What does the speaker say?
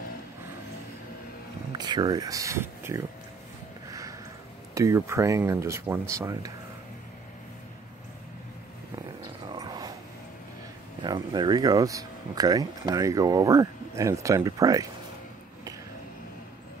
I'm curious. Do you do your praying on just one side? Yeah, there he goes. Okay, now you go over, and it's time to pray.